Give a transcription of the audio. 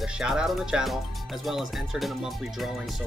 A shout out on the channel, as well as entered in a monthly drawing. So